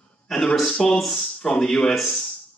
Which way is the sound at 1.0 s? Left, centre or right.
Centre.